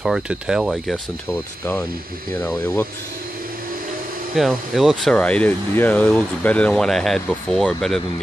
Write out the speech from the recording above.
Hard to tell, I guess, until it's done. You know, it looks all right. It looks better than what I had before, better than the